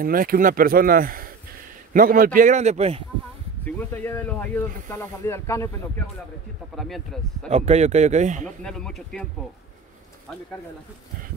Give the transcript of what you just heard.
No es que una persona... No, como el pie grande, pues. Si gusta, llévelos ahí donde está la salida del canopy, no que hago la brechita para mientras salimos. Ok. Para no tenerlos mucho tiempo. Ahí me carga la.